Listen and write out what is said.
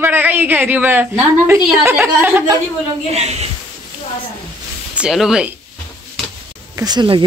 पड़ेगा ये कह रही हूँ मैं। ना ना मुझे याद रहेगा, मैं नहीं बोलूंगी। चलो भाई, कैसे लगे?